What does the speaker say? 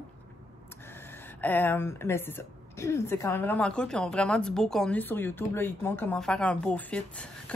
Mais c'est ça. C'est quand même vraiment cool. Puis ils ont vraiment du beau contenu sur YouTube, là. Ils te montrent comment faire un beau fit.